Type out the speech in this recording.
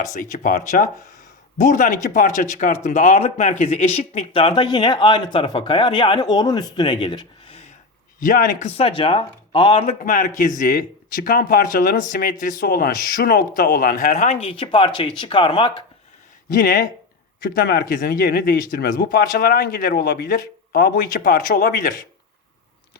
İki parça. Buradan iki parça çıkarttığımda ağırlık merkezi eşit miktarda yine aynı tarafa kayar. Yani O'nun üstüne gelir. Yani kısaca ağırlık merkezi çıkan parçaların simetrisi olan şu nokta olan herhangi iki parçayı çıkarmak yine kütle merkezinin yerini değiştirmez. Bu parçalar hangileri olabilir? Bu iki parça olabilir.